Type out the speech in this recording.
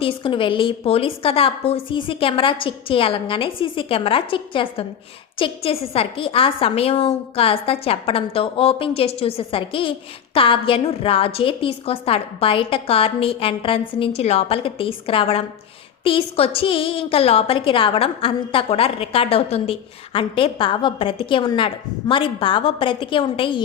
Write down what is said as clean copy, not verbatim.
తీసుకుని వెళ్ళి పోలీస్ కదా అప్పు, CC camera check చేయాలనగానే CC camera check చేస్తుంది. చెక్ చేసేసరికి ఆ సమయం కాస్త చెప్పడంతో ఓపెన్ చేసి చూసేసరికి కావ్యను రాజే తీసుకొస్తాడు. బయట కార్ని ఎంట్రన్స్ నుంచి లోపలికి తీసుకురావడం, తీసుకొచ్చి ఇంకా లోపలికి రావడం అంతా కూడా రికార్డ్ అవుతుంది. అంటే బావ బ్రతికే ఉన్నాడు. మరి బావ బ్రతికే ఉంటే